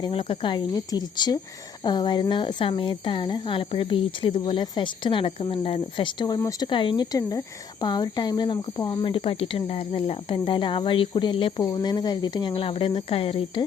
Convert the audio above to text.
കാര്യങ്ങളൊക്കെ കഴിഞ്ഞ് തിരിച്ച് വരുന്ന സമയത്താണ് ആലപ്പുഴ ബീച്ചിൽ ഇതുപോലെ ഫെസ്റ്റ് നടക്കുന്നുണ്ടായിരുന്നു. ഫെസ്റ്റ് ഓൾമോസ്റ്റ് കഴിഞ്ഞിട്ടുണ്ട്. അപ്പോൾ ആ ഒരു ടൈമിൽ നമുക്ക് പോകാൻ വേണ്ടി പറ്റിയിട്ടുണ്ടായിരുന്നില്ല. അപ്പോൾ എന്തായാലും ആ വഴി കൂടിയല്ലേ പോകുന്നതെന്ന് കരുതിയിട്ട് ഞങ്ങൾ അവിടെ നിന്ന് കയറിയിട്ട്.